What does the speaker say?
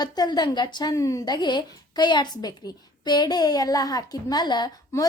ಒತ್ತಲ್ದಂಗ ಚಂದಾಗಿ ಕೈ ಆಡಿಸ್ಬೇಕ್ರಿ. ಪೇಡೆ ಎಲ್ಲ ಹಾಕಿದ್ಮ್ಯಾಲ.